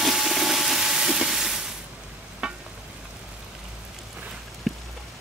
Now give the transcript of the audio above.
(no speech)